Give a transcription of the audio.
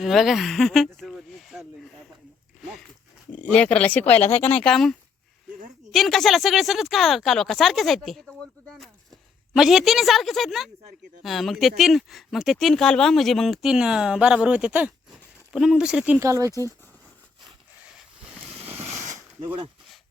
बघा, लेकराला शिकवायला आहे का नाही काम? तीन कशाला? सगळे संगच का कालवा का सारखेच आहेत ते? म्हणजे हे तिन्ही सारखेच आहेत ना? हा, मग ते तीन कालवा, म्हणजे मग तीन बराबर होते. तर पुन्हा मग दुसरे तीन कालवायची. दगडा.